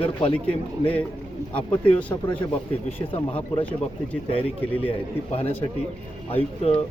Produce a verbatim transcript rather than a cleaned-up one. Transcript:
नगरपालिकेने आपत्ती व्यवस्थापनाच्या बाबतीत, विशेषतः महापुराच्या बाबतीत जी तयारी केलेली आहे ती पाहण्यासाठी आयुक्त.